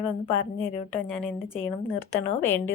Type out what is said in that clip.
ഒന്ന് പറഞ്ഞു തരൂ കേട്ടോ, ഞാൻ എന്ത് ചെയ്യണം, നിർത്തണോ വേണ്ടയോ?